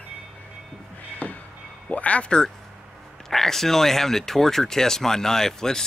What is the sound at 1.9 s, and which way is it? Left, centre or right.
Speech, left.